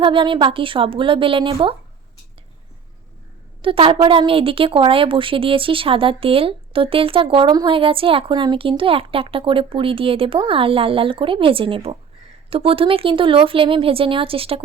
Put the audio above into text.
এভাবে আমি বাকি সবগুলো বেলে নেব। তো তারপরে আমি এদিকে কড়াইয়ে বসিয়ে দিয়েছি সাদা তেল। তো তেলটা গরম হয়ে গেছে, এখন আমি কিন্তু একটা একটা করে পুরি দিয়ে দেব আর লাল লাল করে ভেজে নেব। তো প্রথমে কিন্তু লো ফ্লেমে ভেজে নেওয়ার চেষ্টা।